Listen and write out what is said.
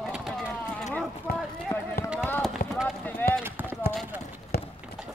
Kad je Ronaldo, brate, velik ugao onda.